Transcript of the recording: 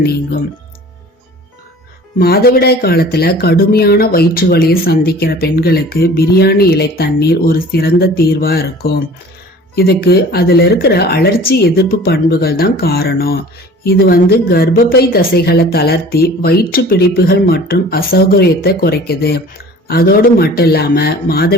நீங்கும். மாதவிடாய் காலத்துல கடுமையான வயிற்று வலியை சந்திக்கிற பெண்களுக்கு பிரியாணி இலை தண்ணீர் ஒரு சிறந்த தீர்வா இருக்கும். இதுக்கு அதுல இருக்கிற அழற்சி எதிர்ப்பு பண்புகள் தான் காரணம். இது கர்ப்பப்பை தசைகளை தளர்த்தி வயிற்று பிடிப்புகள் மற்றும் அசௌகரியத்தை குறைக்குது. அதோடு மட்டும் இல்லாம.